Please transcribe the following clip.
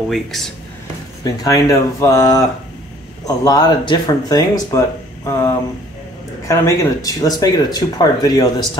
Weeks. Been kind of a lot of different things, but kind of making let's make it a two-part video this